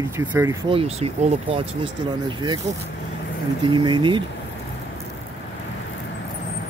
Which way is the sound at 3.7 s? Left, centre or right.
Centre.